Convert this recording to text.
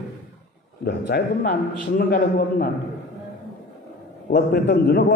Udah saya tenan, seneng karo kula tenan. Let 7 dina kula.